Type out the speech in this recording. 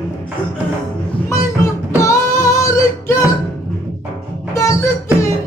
مینوں ٹور کے دل دی۔